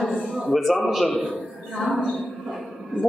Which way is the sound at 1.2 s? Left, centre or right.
Centre.